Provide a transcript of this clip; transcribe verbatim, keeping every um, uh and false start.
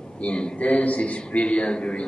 Intense experience during.